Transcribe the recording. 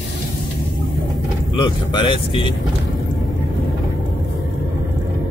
Look, aparece.